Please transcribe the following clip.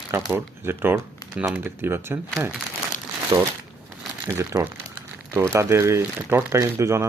কাপড়, এই যে টর নাম দেখতেই পাচ্ছেন, হ্যাঁ টর, এই যে টর। তো তাদের এই টরটা কিন্তু।